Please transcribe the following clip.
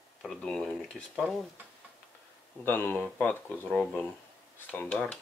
Придумаємо якийсь пароль. В даному випадку зробимо стандарт.